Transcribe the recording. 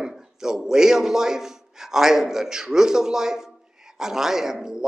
The way of life, I am the truth of life, and I am